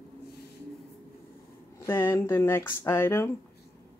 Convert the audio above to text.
Then the next item.